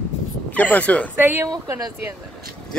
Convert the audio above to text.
¿Qué pasó? Seguimos conociéndonos.